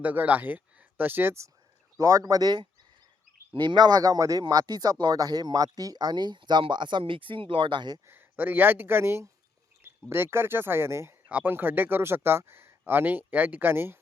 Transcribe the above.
दगड आहे. तसेच प्लॉटमध्ये निम्म्या भागामध्ये मातीचा प्लॉट आहे, माती आणि जांभा असा मिक्सिंग प्लॉट आहे. तर या ठिकाणी ब्रेकरच्या साहाय्याने आपण खड्डे करू शकता आणि या ठिकाणी.